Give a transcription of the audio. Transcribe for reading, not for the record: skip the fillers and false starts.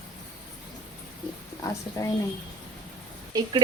असं काही नाही. इकडे.